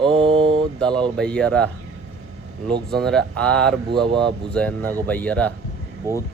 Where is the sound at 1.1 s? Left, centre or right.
Centre.